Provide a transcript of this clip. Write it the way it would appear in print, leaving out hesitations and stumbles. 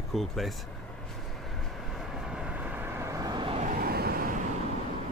Cool place.